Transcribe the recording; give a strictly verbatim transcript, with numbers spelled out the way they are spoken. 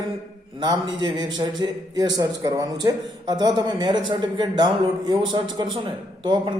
નામની જે વેબસાઇટ છે એ સર્ચ કરવાનું છે, અથવા તમે marriage certificate download એવું સર્ચ કરશો ને તો પણ.